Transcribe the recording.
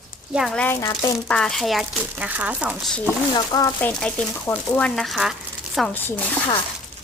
อย่างแรกนะเป็นปลาไทยากินะคะ2ชิ้น แล้วก็เป็นไอติมโคนอ้วนนะคะ2ชิ้นค่ะ